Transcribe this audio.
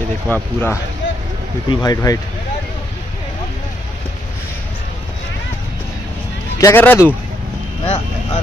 ये देखो आप पूरा बिल्कुल वाइट वाइट। क्या कर रहा है तू? मैं।